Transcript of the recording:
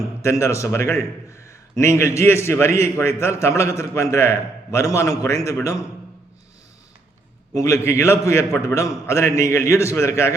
தென்னரசு அவர்கள், நீங்கள் GST வரியை குறைத்தால் தமிழகத்திற்கு வந்த வருமானம் குறைந்துவிடும், உங்களுக்கு இழப்பு ஏற்பட்டுவிடும், அதனை நீங்கள் ஈடு செய்வதற்காக.